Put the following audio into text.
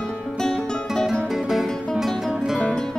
(no speech)